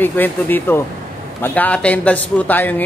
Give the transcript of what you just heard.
Kwento dito. Mag-a-attendance po tayo ngayon.